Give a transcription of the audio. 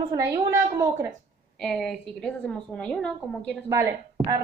Una y una, como vos querés. Si querés hacemos una y una, como quieras. Vale.